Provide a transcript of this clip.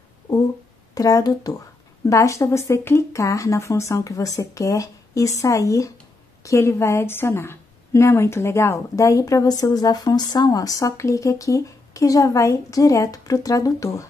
o tradutor. Basta você clicar na função que você quer e sair que ele vai adicionar. Não é muito legal? Daí, para você usar a função, ó, só clique aqui que já vai direto para o tradutor.